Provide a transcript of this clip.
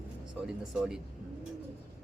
Solid na solid.